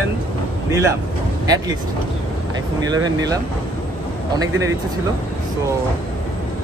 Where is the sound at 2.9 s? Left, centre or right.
Centre.